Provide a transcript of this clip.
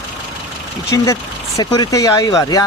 İçinde sekürite yağı var. Yani